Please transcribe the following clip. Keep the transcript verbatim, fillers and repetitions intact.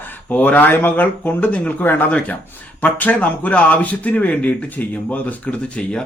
പോരായ്മകൾ കൊണ്ട് നിങ്ങൾക്ക് വേണ്ടാന്ന് വെക്കാം. പക്ഷേ നമുക്കൊരു ആവശ്യത്തിന് വേണ്ടിയിട്ട് ചെയ്യുമ്പോൾ റിസ്ക് എടുത്ത് ചെയ്യുക.